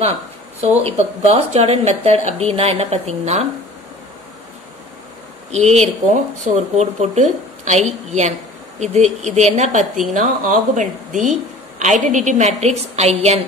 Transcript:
So இப்போ cos Jordan method அப்படின்னா என்ன பார்த்தீங்கன்னா ஏ இருக்கும். ஸோ ஒரு கோடு போட்டு ஐஎன். இது என்ன பார்த்தீங்கன்னா augment the identity matrix IN.